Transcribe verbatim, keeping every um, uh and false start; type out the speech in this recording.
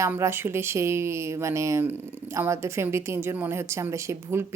আমরা আসলে সেই মানে আমাদের ফ্যামিলি তিনজন মনে হচ্ছে আমরা সেই ভুল।